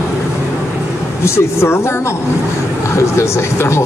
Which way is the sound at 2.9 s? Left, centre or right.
Left.